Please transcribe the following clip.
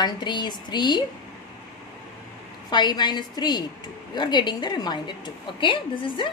1 3 is 3, 5 minus 3, 2. You are getting the remainder 2. Okay, this is the